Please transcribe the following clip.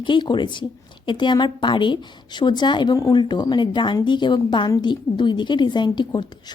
করেছি। এতে আমার পাড়ের সোজা এবং উল্টো, মানে ডান দিক এবং বাম দিক দুই দিকে ডিজাইনটি করতে।